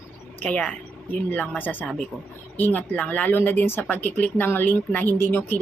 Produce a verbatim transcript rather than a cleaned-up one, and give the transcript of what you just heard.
Kaya, yun lang masasabi ko. Ingat lang, lalo na din sa pagkiklik ng link na hindi nyo kilala.